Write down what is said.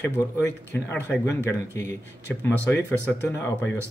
بور اوږد کیڼ اړخی ګوند ګڼل کیږي چې په مساوي فرصتونو او.